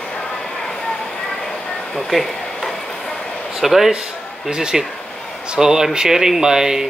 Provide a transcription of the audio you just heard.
Okay, so guys, this is it. So I'm sharing my